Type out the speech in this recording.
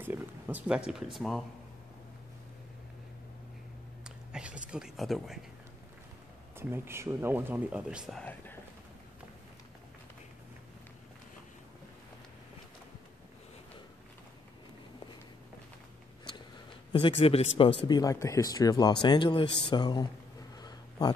Exhibit. This one's actually pretty small. Actually, let's go the other way to make sure no one's on the other side. This exhibit is supposed to be like the history of Los Angeles, so lots